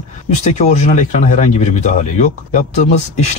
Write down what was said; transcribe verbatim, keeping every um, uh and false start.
Üstteki orijinal ekrana herhangi bir müdahale yok. Yaptığımız işlem